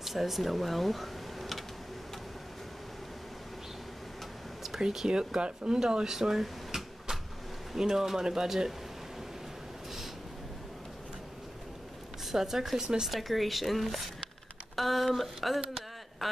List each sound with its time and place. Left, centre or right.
0.0 s speech: centre
4.6 s a sound: centre
5.0 s speech: right
6.0 s drawer open or close: centre
7.7 s speech: centre
12.3 s speech: centre
13.0 s speech: centre